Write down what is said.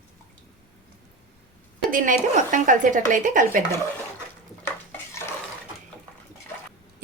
దీన్ని అయితే మొత్తం కలిసేటట్లయితే కలిపేద్దాం.